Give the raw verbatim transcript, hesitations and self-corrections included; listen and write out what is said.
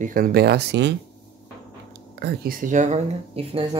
Ficando bem assim. Aqui você já vai, né? E finalizar.